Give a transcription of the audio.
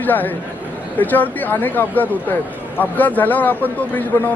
आहे त्याच्यावरती अनेक अपघात होत आहेत. अपघात झाल्यावर आपण तो ब्रिज बनवणार.